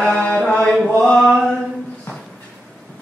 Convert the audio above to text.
I was.